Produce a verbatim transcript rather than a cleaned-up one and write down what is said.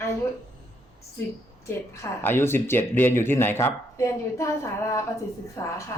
อายุ สิบเจ็ดค่ะ อายุ สิบเจ็ด เรียนอยู่ที่ไหนครับ เรียนอยู่ท่าศาลาประสิทธิศึกษาค่ะ